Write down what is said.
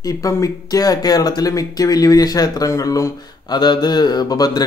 ഇപ്പം കേരളത്തിലെ മിക്ക വലിയ വലിയ ക്ഷേത്രങ്ങളിലും, അതായത് ഇപ്പൊ.